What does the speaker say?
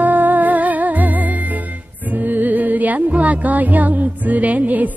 思念我故乡自然的。